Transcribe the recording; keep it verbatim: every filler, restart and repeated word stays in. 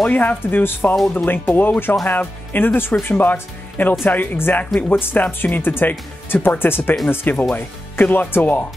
All you have to do is follow the link below, which I'll have in the description box, and it'll tell you exactly what steps you need to take to participate in this giveaway. Good luck to all.